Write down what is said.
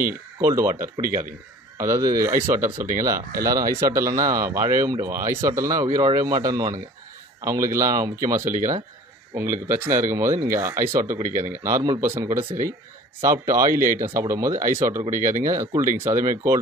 Cold water குடிக்காதீங்க. அதாவது ice water சொல்கிறீங்களா, எல்லாரும் ஐஸ் வாட்டர்லன்னா வாழவே முடியும், ஐஸ் வாட்டர்னா உயிர் வாழவே மாட்டேன்னுவானுங்க. அவங்களுக்கெல்லாம் முக்கியமாக சொல்லிக்கிறேன், உங்களுக்கு பிரச்சனை இருக்கும்போது நீங்கள் ஐஸ் வாட்டர் குடிக்காதீங்க. நார்மல் பர்சன் கூட சரி, சாப்பிட்டு ஆயிலி ஐட்டம் சாப்பிடும்போது ஐஸ் வாட்டர் குடிக்காதீங்க. கூல்ட்ரிங்க்ஸ் அதேமாதிரி கோல்டு.